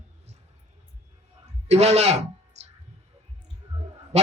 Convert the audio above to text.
ఇవాళ.